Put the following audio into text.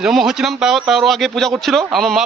জন্ম হয়েছিলাম তারও আগে পূজা করছিল আমার মা।